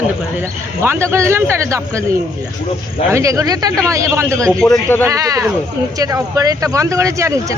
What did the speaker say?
বন্ধ করে দিলাম, তাহলে দপ করে নিয়ে নিলাম। আমি রেগুলেটরটা ইয়ে বন্ধ করে দিয়েছি। ওপরেরটা না নিচেরটা হ্যাঁ, নিচের ওপরেরটা বন্ধ করেছি আর নিচে।